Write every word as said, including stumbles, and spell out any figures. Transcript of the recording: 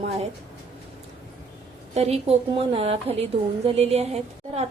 आहेत. तर ही कोकमं नळाखाली धुवून झालेली आहेत. तर.